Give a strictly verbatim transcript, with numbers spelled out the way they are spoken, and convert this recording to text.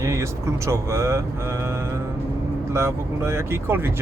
Jest kluczowe dla w ogóle jakiejkolwiek